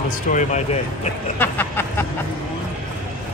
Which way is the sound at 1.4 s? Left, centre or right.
Centre.